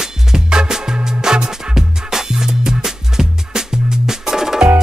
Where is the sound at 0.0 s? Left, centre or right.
Centre.